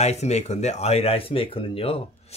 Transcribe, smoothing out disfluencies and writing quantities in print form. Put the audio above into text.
라이스 메이커인데, 이 라이스 메이커는요.